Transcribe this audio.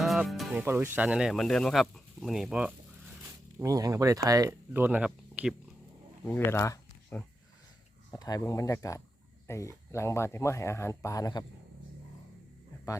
ครับนี่พ่อลุยสานนี่แหละเหมือนเดิมนะครับมื้อนี้พ่อ มีอย่างบ่ได้ถ่ายโดนนะครับคลิป มีเวลา มาถ่ายเบิ่งบรรยากาศไอ้หลังบ้านที่มาให้อาหารปลานะครับ ปลา